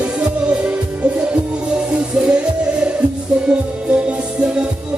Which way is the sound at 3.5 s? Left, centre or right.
Centre.